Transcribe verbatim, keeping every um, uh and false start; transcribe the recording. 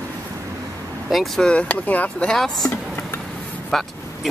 Thanks for looking after the house. But